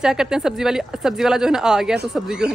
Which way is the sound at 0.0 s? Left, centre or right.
Centre.